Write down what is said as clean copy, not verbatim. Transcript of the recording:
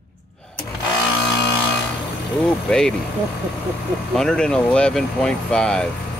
Ooh, baby. 111.5.